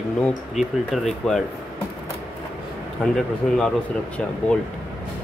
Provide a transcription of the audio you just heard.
No pre-filter required. 100% RO Suraksha Bolt.